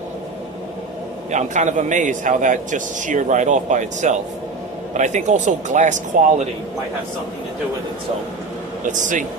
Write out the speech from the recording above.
Yeah, I'm kind of amazed how that just sheared right off by itself. But I think also glass quality might have something to do with it, so let's see.